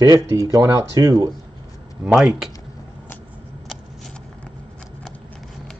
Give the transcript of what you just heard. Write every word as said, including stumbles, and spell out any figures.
fifty going out to Mike.